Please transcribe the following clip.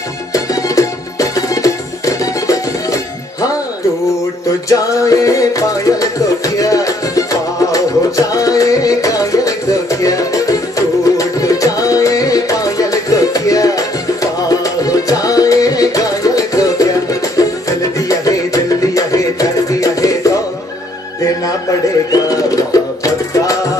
हाँ, टूट जाए पायल तो क्या, पाँव हो जाए घायल तो क्या, टूट जाए पायल तो क्या, पाँव हो जाए घायल तो क्या, दिल दिया है, दिल दिया है, प्यार किया है तो देना पड़ेगा मोहब्बत का।